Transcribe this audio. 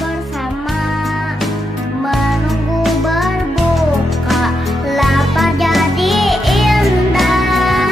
Bersama menunggu berbuka, lapar jadi indah.